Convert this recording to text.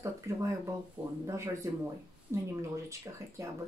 Открываю балкон, даже зимой, на немножечко хотя бы.